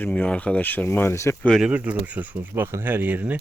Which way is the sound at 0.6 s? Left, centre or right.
Left.